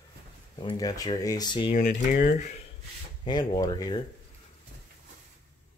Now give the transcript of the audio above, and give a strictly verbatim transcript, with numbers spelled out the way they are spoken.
Then we got your A C unit here and water heater.